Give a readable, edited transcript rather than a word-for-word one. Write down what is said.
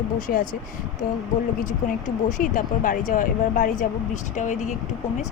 বসে আছে। তো বললো কিছুক্ষণ একটু বসি, তারপর বাড়ি যাওয়া। এবার বাড়ি যাবো। বৃষ্টিটাও এদিকে একটু কমেছে।